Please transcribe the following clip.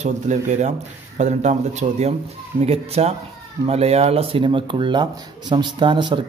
ചോദ്യത്തിലേക്ക് വരാം. 18-ാമത്തെ ചോദ്യം, മികച്ച മലയാള സിനിമയ്ക്കുള്ള സംസ്ഥാന സർക്കാർ.